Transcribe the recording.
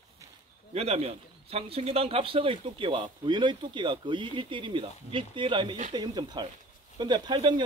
왜냐하면 상청기단 갑석의 두께와 부인의 두께가 거의 1대1입니다. 1대1 아니면 1대 0.8. 근데 800년